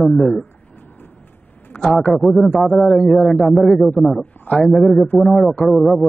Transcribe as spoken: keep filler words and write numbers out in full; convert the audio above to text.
ఉండేది. అక్కడ కూర్చుని తాతగారు ఏం చేశారంటే అందరికీ చెబుతున్నారు. ఆయన దగ్గర చెప్పుకునేవాడు ఒక్కడు వృధా.